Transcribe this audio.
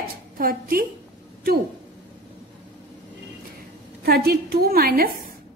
32. 32 minus